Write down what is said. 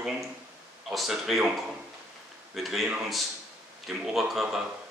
Aus der Drehung kommen. Wir drehen uns mit dem Oberkörper.